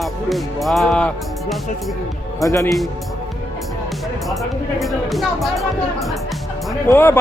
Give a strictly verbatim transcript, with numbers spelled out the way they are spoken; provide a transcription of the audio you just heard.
বাপরে বাপ, হ্যাঁ জানি। ও।